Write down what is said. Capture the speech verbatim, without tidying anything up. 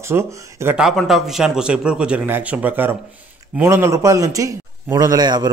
ఇక top and top విషయానికి వస్తే ఇప్పటివరకు జరిగిన యాక్షన్ ప్రకారం మూడు వందల రూపాయల నుంచి మూడు వందల యాభై.